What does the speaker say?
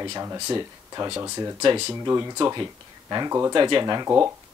开箱的是特修斯的最新录音作品《南国再见南国》。